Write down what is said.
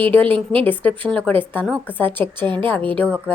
Video లింక్ని డిస్క్రిప్షన్లో కూడా ఇస్తాను, ఒకసారి చెక్ చేయండి ఆ వీడియో. ఒకవేళ.